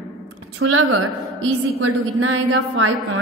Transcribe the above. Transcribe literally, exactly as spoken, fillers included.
छोलागढ़ is equal to कितना आएगा? Five.